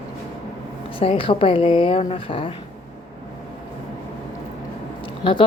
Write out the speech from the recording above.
ใส่เข้าไปแล้วนะคะ แล้วก็